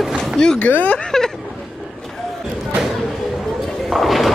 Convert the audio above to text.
You good?